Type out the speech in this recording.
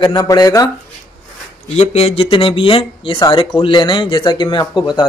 करना पड़ेगा, ये पेज जितने भी हैं ये सारे खोल लेने हैं, जैसा कि मैं आपको बता।